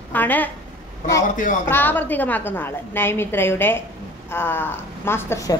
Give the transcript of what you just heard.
ആണ് പ്രാവർത്തികമാക്കുന്ന ആള്, നൈമിത്രയുടെ master chef.